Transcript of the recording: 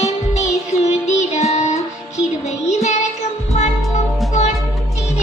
என்னை சூழ்ந்திட கிருபை இரக்கம் அன்பும் கொண்டிட.